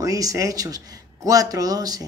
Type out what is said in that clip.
Dice Hechos 4:12.